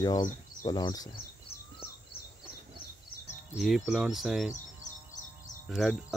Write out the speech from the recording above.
नायाब plants हैं। ये plants हैं रेड।